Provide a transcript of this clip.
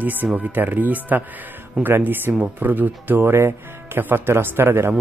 Grandissimo chitarrista, un grandissimo produttore che ha fatto la storia della